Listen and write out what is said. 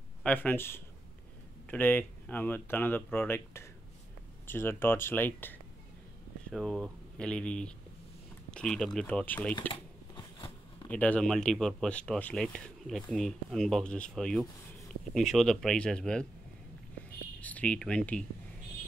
Hi friends, today I'm with another product which is a torch light. So LED 3W torch light. It has a multi-purpose torch light. Let me unbox this for you. Let me show the price as well. It's 320.